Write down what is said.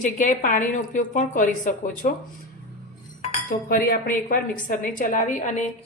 જગ્યાએ પાણીનો ઉપયોગ પણ કરી શકો છો. તો ફરી આપણે એકવાર મિક્સરને ચલાવી અને